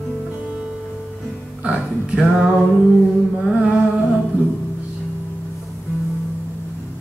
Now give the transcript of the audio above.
I can count on my blues.